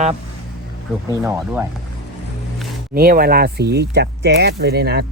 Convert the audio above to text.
บ ลูกมีหน่อด้วย นี่เวลาสีจัดแจ๊ดเลยเนี่ยนะ